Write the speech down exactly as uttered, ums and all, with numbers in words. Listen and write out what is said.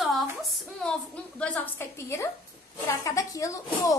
Ovos, um ovo, um, dois ovos caipira para cada quilo, o